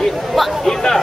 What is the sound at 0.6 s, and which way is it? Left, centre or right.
Speech, centre.